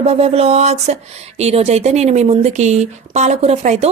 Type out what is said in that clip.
Bhavya vlogs. ఈరోజైతే నేను మీ ముందుకి పాలకూర ఫ్రైతో